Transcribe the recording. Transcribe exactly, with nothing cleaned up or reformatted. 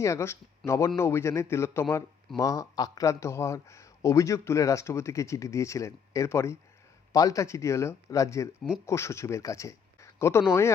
August Nabanna অভিযানে তিলোত্তমার মা আক্রান্ত হওয়ার অভিযোগ তুলে রাষ্ট্রপতিকে চিঠি দিয়েছিলেন। এরপরই পাল্টা চিঠি হলো রাজ্যের মুখ্য সচিবের কাছে। গত নয়।